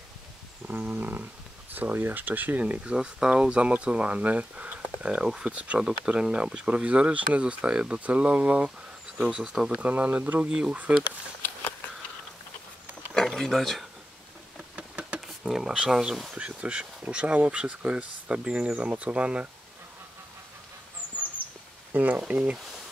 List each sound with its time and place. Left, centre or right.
0.7 s speech: right
9.2 s speech: centre
9.8 s speech: right
13.1 s a sound: centre
14.8 s a sound: right
15.1 s a sound: centre
15.7 s speech: centre
21.9 s speech: right
22.3 s speech: right